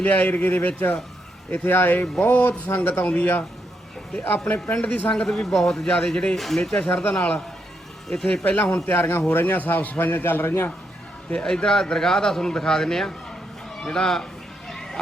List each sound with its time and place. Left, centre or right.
0.0 s a man's voice: left
4.7 s speech: left
5.1 s a man's voice: centre
6.8 s speech: left
7.2 s speech: centre
8.4 s speech: left
8.9 s a man's voice: left
11.3 s a man's voice: centre
14.7 s a sound: centre